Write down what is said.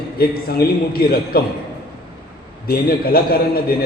एक चांगली मोठी रक्कम देणे, कलाकारांना देण्यात.